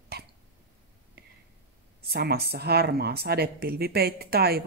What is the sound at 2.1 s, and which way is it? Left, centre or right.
Speech, right.